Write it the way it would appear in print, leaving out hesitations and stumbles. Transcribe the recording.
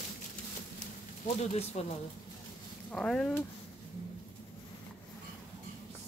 What do this for now? Oil.